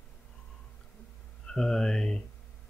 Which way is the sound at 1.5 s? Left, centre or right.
Centre.